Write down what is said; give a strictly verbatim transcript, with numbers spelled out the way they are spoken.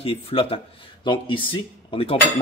Qui est flottant. Donc ici, on est complètement